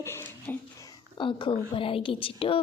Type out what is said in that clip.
આંખો ઉપર આવી ગઈ છે.